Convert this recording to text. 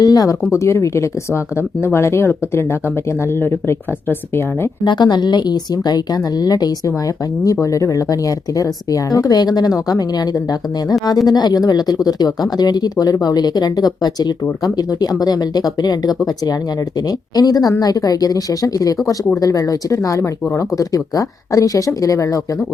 എല്ലാവർക്കും പുതിയൊരു വീഡിയോയിലേക്ക് സ്വാഗതം. ഇന്ന് വളരെ എളുപ്പത്തിൽ ഉണ്ടാക്കാൻ പറ്റിയ നല്ലൊരു ബ്രേക്ക്ഫാസ്റ്റ് റെസിപ്പിയാണ്. ഉണ്ടാക്കാൻ നല്ല ഈസിയും കഴിക്കാൻ നല്ല ടേസ്റ്റുമായ പഞ്ഞി പോലൊരു വെള്ളപ്പനിയാരത്തിന്റെ റെസിപ്പിയാണ്. നമുക്ക് വേഗം തന്നെ നോക്കാം എങ്ങനെയാണ് ഇത് ഉണ്ടാക്കുന്നതെന്ന്. ആദ്യം തന്നെ അരി ഒന്ന് വെള്ളത്തിൽ കുതിർത്തി വെക്കാം. അതിനുവേണ്ടിയിട്ട് ഇതുപോലെ ഒരു ബൗളിലേക്ക് 2 കപ്പ് പച്ചരി ഇട്ട് കൊടുക്കാം. 250 ml കപ്പിന് 2 കപ്പ് പച്ചരിയാണ് ഞാൻ എടുത്തത്. ഇനി ഇത് നന്നായിട്ട് കഴുകിയതിന് ശേഷം ഇതിലേക്ക് കുറച്ച് കൂടുതൽ വെള്ളം ഒഴിച്ചിട്ട് ഒരു 4 മണിക്കൂറോളം കുതിർത്തി വെക്കുക. അതിനുശേഷം ഇതിലെ വെള്ളമൊക്കെ ഒന്ന്